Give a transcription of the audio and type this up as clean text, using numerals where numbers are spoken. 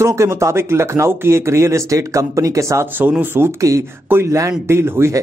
सूत्रों के मुताबिक लखनऊ की एक real estate company के साथ सोनू सूद की कोई लैंड डील हुई है।